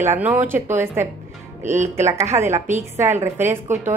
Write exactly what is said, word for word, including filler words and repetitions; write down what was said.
La noche, todo este, la caja de la pizza, el refresco y todo.